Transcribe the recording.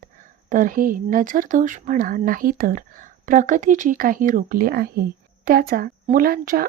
तर हे नजरदोष म्हणा नाहीतर प्रगती जी काही रोखली आहे त्याचा मुलांच्या.